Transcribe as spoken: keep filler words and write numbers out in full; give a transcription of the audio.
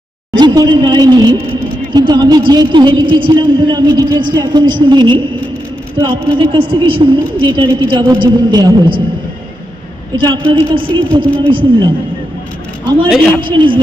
করে রায় নিয়ে, কিন্তু আমি যেহেতু হেলিতে ছিলাম বলে আমি ডিটেলসটা এখনো শুনিনি। তো আপনাদের কাছ থেকেই শুনলাম যে এটা নাকি যাবজ্জীবন দেওয়া হয়েছে। এটা আপনাদের কাছ থেকেই প্রথম আমি শুনলাম। আমার রিয়াকশন is.